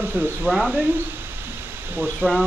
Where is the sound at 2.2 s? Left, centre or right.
Right.